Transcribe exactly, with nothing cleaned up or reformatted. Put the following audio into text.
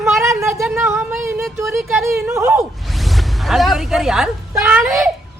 મારા નજરના સામે એને ચોરી કરી એનું હું? હાલ ચોરી કરી હાલ. તાણી.